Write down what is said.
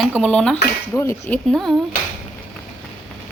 Kumulo na. Let's go. Let's eat na.